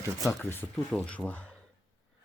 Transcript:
Так висоту того шва.